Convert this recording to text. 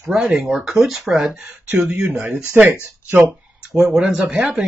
Spreading or could spread to the United States. So what ends up happening